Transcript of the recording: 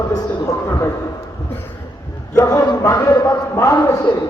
ঘটনাটা কি? যখন বাঘের মা এসে।